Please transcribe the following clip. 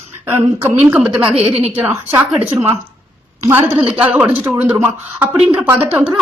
மீன் கம்பத்து மேல ஏறி நிக்கிறான், ஷாக் அடிச்சிருமா, மரத்துல இருந்து கிளை உடஞ்சிட்டு விழுந்துருமா அப்படின்ற பதட்டம்.